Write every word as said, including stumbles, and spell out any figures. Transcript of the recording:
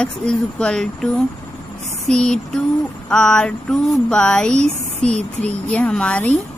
X is equal to C two R two by C three, ये हमारी।